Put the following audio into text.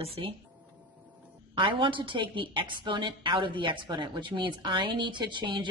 I want to take the exponent out of the exponent, which means I need to change